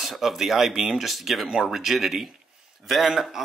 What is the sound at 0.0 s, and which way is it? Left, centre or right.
Speech, centre.